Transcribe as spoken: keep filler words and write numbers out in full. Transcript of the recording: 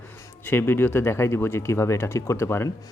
সেই ভিডিওতে দেখাই দিব যে কীভাবে এটা ঠিক করতে পারেন।